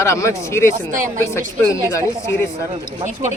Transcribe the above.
అమ్మాయికి సీరియస్ ఉంది, అమ్మాయి చచ్చిపోయి ఉంది కానీ సీరియస్ సార్.